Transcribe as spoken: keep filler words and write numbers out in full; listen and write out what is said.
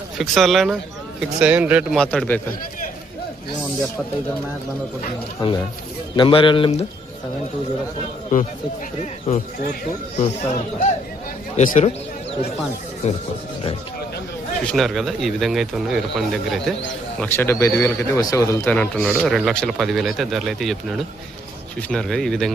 Fix అల్లానా? Fix అయిన rate మాట్లాడಬೇಕಾ? ಒಂದು ಎಪ್ಪತ್ತೈದರ ಮ್ಯಾಗ ಬಂದು ಕೊಡ್ತೀನಿ. ಹಂಗ? ನಂಬರ್ ಹೇಳಿ ನಿಮ್ಮದು. Seven two zero four ಹ್ಞೂ six three ಹ್ಞೂ four two ಹ್ಞೂ seven five. ಹೆಸರು? Irfan. Right. చూసినారు కదా, ఈ విధంగా అయితే ఉన్న ఇర్ఫాన్ దగ్గర అయితే లక్ష డెబ్బై ఐదు వేలకైతే వస్తే వదులుతానంటున్నాడు. రెండు లక్షల పదివేలు అయితే ధరలు అయితే చెప్పినాడు. చూసినారు కదా ఈ విధంగా.